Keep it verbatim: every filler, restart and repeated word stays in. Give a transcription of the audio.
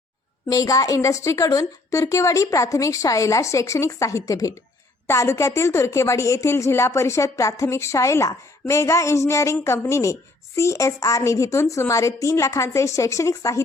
Mega इंडस्ट्रीकडून तुर्केवाडी प्राथमिक शाळेला शैक्षणिक साहित्य भेट. तालुक्यातील तुर्केवाडी येथील जिल्हा परिषद प्राथमिक शाळेला मेगा इंजिनिअरिंग कंपनीने C S R निधीतून सुमारे तीन लाखांचे शैक्षणिक साहित्य.